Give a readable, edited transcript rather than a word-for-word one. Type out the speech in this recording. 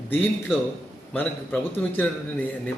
దీంట్లో మనకి ప్రభుత్వం ఇచ్చినటువంటి